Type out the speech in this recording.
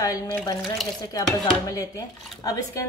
Style में बन रहा है जैसे कि आप बाज़ार में लेते हैं। अब इसके